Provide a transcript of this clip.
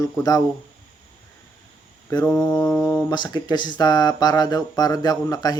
Ko daw. Pero masakit kasi sa para di ako.